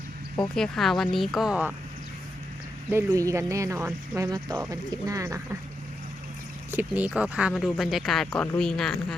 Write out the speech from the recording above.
โอเคค่ะ วันนี้ก็ได้ลุยกันแน่นอน ไว้มาต่อกันคลิปหน้านะคะ คลิปนี้ก็พามาดูบรรยากาศก่อนลุยงานค่ะ